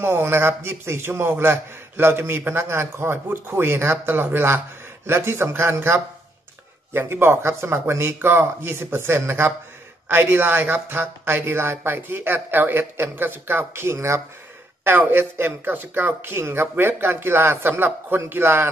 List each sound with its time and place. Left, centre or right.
0.0 s a man's voice: right
14.9 s a man's voice: right